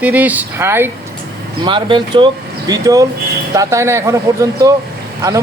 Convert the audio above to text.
30 height, marble চোখ, beetle, দাঁতায় না এখনো পর্যন্ত।